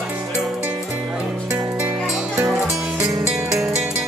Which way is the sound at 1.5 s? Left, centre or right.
Centre.